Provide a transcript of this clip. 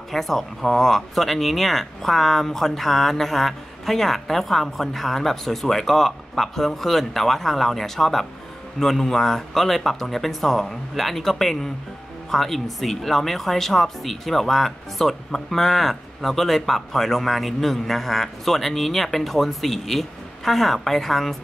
แค่ 2 พอ ส่วนอันนี้เนี่ยความ contrast นะฮะ ถ้าอยากได้ความ contrast แบบสวยๆ ก็ปรับเพิ่มขึ้น แต่ว่าทางเราเนี่ยชอบแบบนัวๆ ก็เลยปรับตรงนี้เป็น 2 และอันนี้ก็เป็นความอิ่มสี เราไม่ค่อยชอบสีที่แบบว่าสดมากๆ เราก็เลยปรับถอยลงมานิดนึงนะฮะ ส่วนอันนี้เนี่ยเป็นโทนสี ถ้าหากไปทาง